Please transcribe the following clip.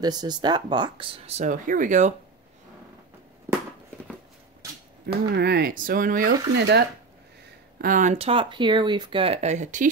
This is that box. So here we go. All right, so when we open it up, on top here we've got a